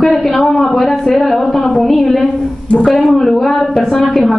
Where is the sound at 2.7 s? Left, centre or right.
Left.